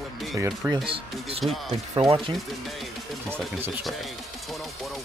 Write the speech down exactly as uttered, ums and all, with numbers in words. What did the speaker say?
Toyota Prius. Sweet. Thank you for watching. Please like and subscribe.